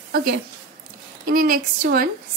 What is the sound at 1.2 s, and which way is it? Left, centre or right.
Speech, right.